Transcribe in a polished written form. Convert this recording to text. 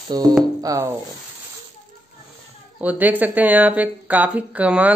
तो आओ वो देख सकते हैं यहाँ पे काफी कमाल।